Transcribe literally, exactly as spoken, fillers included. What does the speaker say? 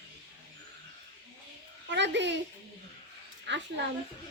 ওরা দি আসলাম।